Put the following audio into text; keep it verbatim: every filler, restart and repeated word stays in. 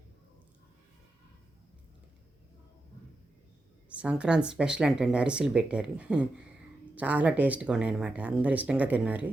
Sankranti special అంటండి, అరిసెలు పెట్టారు. చాలా టేస్ట్గా ఉన్నాయన్నమాట, అందరు ఇష్టంగా తిన్నారు.